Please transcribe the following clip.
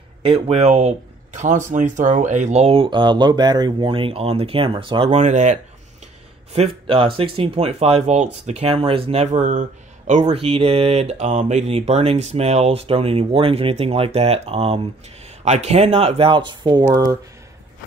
It will constantly throw a low battery warning on the camera. So I run it at 16.5 volts. The camera is never overheated, made any burning smells, thrown any warnings or anything like that. I cannot vouch for